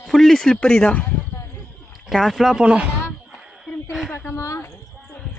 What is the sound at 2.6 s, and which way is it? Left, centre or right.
Speech, centre.